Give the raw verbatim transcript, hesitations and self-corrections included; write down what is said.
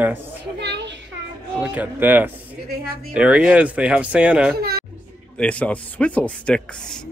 Can I have it? Look at this. Do they have the There he is. They have Santa. They sell swizzle sticks.